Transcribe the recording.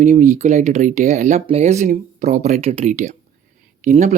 ഈക്വലായിട്ട് treat ചെയ്യുക, എല്ലാ പ്ലേയേഴ്സിനും പ്രോപ്പറായിട്ട് ട്രീറ്റ് ചെയ്യുക. ഇന്ന.